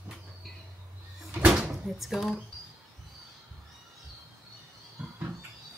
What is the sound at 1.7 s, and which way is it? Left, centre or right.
Speech, centre.